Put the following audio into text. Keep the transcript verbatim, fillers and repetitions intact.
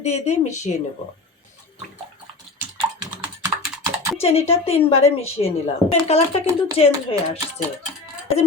দিয়ে দিয়ে মিশিয়ে নেব। চিনিটা তিনবারে মিশিয়ে নিলাম। এর কালারটা কিন্তু চেঞ্জ হয়ে আসছে।